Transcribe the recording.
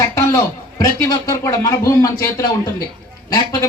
చట్టంలో ప్రతి ఒక్కరు కూడా మన భూమి మన చేతిలో ఉంటుంది. లేకపోతే.